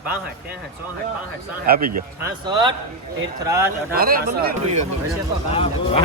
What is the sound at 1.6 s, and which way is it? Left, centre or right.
Speech, right.